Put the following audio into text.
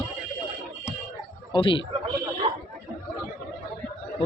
অভি।